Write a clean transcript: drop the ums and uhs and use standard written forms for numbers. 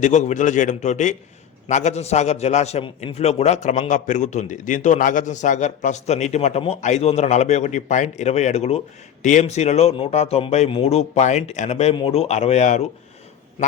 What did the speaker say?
దిగువకు విడుదల చేయడంతో నాగార్జున సాగర్ జలాశయం ఇన్ఫ్లో కూడా క్రమంగా పెరుగుతుంది. దీంతో నాగార్జున సాగర్ ప్రస్తుత నీటి మట్టము 541.20 అడుగులు, టీఎంసీలలో 193.8366.